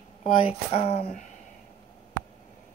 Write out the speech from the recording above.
Like,